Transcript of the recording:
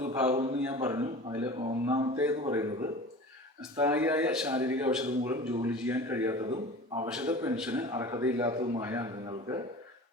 വിഭാഗമെന്ന് ഞാൻ പറഞ്ഞു. അതിൽ ഒന്നാമത്തേന്ന് പറയുന്നത് സ്ഥായിയായ ശാരീരിക അവശത മൂലം ജോലി ചെയ്യാൻ കഴിയാത്തതും അവശത പെൻഷന് അർഹതയില്ലാത്തതുമായ അംഗങ്ങൾക്ക്.